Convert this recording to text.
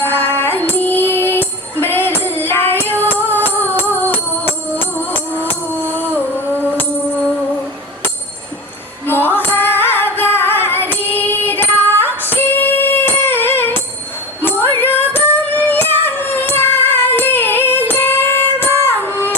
നീ ബ്രില്ലയോ. മോഹവരി രാക്ഷി മുഴുകും ഞങ്ങളിലേവം.